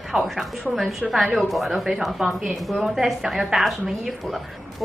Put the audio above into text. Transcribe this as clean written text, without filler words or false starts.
套上，出门吃饭、遛狗啊都非常方便，不用再想要搭什么衣服了。